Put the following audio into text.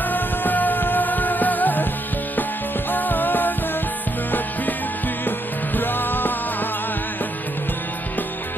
Ovo ne sme biti kraj.